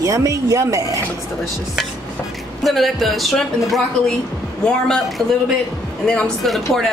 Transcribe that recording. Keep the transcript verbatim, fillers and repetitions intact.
Yummy, yummy. Looks delicious. I'm gonna let the shrimp and the broccoli warm up a little bit, and then I'm just gonna pour that.